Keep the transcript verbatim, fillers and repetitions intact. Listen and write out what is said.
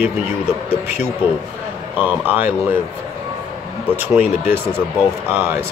Giving you the, the pupil um, eye length between the distance of both eyes.